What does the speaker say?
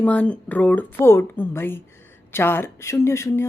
Road, fort, Mumbai 400.